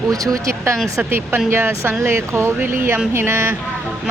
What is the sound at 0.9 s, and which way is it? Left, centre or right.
Speech, right.